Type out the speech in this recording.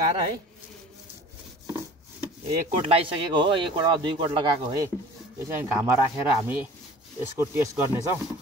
है। एक कोट लगाइसकेको हो, एक कोट दुई कोट लगाएको है। यो चाहिँ घाममा राखेर हामी यसको टेस्ट गर्नेछौँ।